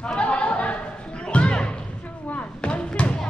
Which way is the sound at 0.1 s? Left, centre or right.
Left.